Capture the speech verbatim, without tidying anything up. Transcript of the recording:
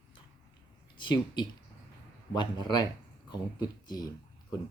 ชิวอิก วันแรกของตรุษจีนคน